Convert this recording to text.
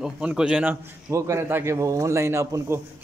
उनको जो है ना वो करें ताकि वो ऑनलाइन आप उनको।